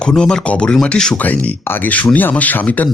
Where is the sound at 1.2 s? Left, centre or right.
Left.